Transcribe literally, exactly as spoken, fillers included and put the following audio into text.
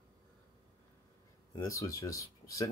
And this was just sitting.